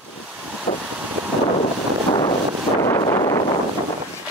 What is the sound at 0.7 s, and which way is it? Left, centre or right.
Vehicle, left.